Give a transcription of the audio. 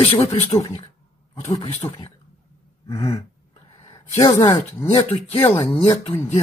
Если вы преступник, вот вы преступник. Угу. Все знают, нету тела, нету дела.